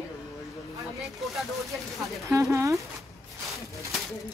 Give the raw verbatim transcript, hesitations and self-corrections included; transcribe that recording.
मैं कोटा डोरिया दिखा देती हूँ। हाँ हाँ।